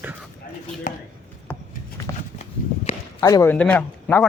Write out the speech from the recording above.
હાલે ભાઈ, તમે નાખો નાખો.